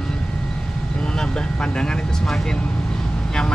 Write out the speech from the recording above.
Menambah pandangan itu semakin nyaman.